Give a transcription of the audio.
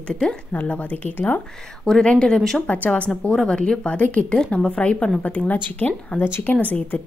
சேர்த்துட்டு நல்லா வதக்கிக்கலாம். ஒரு 2 நிமிஷம் பச்சை வாசனை போகிற வரலையும் வதக்கிட்டு நம்ம ஃப்ரை பண்ணோம் பார்த்தீங்களா சிக்கன், அந்த சிக்கனை சேர்த்துட்டு.